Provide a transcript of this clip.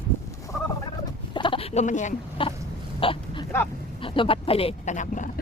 ลมมันแรง ลมพัดไปเลยตะน้ำ